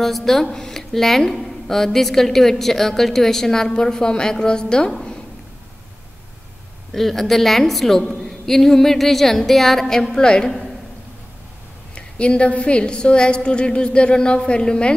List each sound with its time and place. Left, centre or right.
0.0 s a woman's voice: centre
6.9 s a woman's voice: centre
11.9 s a woman's voice: left